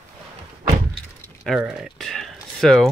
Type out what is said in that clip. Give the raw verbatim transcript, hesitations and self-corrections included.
All right, so.